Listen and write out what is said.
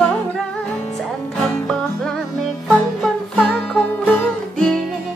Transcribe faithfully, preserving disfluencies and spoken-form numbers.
รักแทนคำบอกลาเมฆฝนบนฟ้าคงรู้ดี